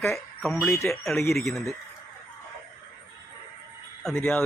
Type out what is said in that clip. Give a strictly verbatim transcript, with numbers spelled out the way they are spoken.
ഒക്കെ കംപ്ലീറ്റ് ഇളകിയിരിക്കുന്നുണ്ട്. അതിന്റെ ആ.